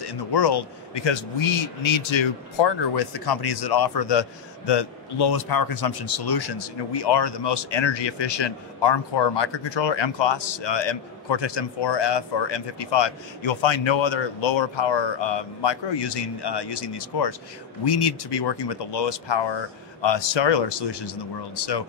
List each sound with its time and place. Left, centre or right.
0.0 s a man's voice: left